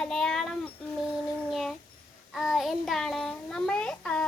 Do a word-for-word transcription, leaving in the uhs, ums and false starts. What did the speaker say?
Malayalam meaning എന്താണ്? നമ്മൾ.